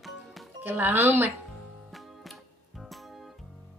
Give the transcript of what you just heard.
Que ela ama.